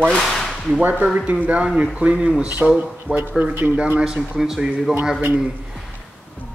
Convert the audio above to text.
You wipe everything down, you're cleaning with soap, wipe everything down nice and clean so you don't have any